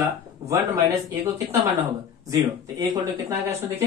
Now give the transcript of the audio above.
1 minus ए को कितना मानना होगा, 0। तो ए इक्वल टू कितना आएगा इसमें देखिए।